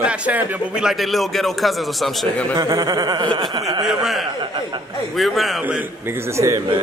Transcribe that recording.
Not champion, but we like their little ghetto cousins or some shit. You know what I mean? We around. We around, baby. Niggas is here, man.